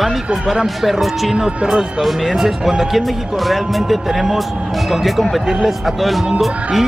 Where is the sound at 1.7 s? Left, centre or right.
Centre.